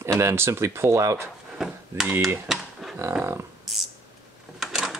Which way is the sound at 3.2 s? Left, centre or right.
Right.